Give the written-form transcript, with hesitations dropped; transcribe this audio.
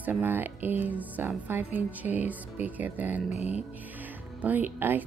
Customer is 5 inches bigger than me, but I